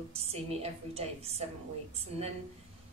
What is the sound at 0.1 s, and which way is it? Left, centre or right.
A woman's voice, centre.